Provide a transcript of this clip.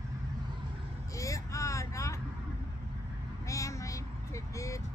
You are not memory to do.